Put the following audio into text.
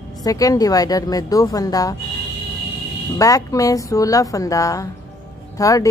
Second divider में 2 फंदा, back में 16 फंदा, थर्ड।